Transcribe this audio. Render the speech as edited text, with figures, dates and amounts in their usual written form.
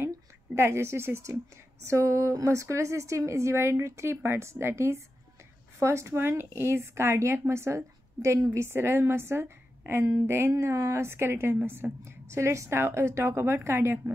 And digestive system. So muscular system is divided into three parts, that is, first one is cardiac muscle, then visceral muscle, and then skeletal muscle. So let's talk about cardiac muscle.